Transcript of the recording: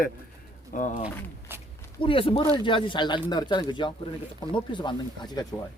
뿌리에서 멀어져야지 잘 달린다 그랬잖아요. 그죠? 그러니까 조금 높이서 받는 가지가 좋아요.